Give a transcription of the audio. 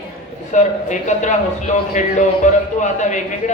Sir एकत्र हसलो, खेळलो, परंतु आता वेगवेगळ्या.